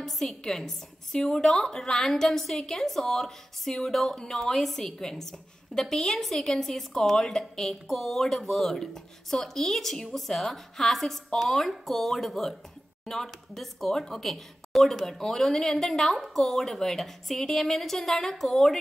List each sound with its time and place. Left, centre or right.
0.0 s a woman's voice: centre